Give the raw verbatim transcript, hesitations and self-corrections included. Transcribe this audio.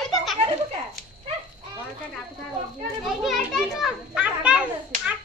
ଏଇଠି।